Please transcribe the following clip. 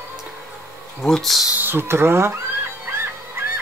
Вот с утра.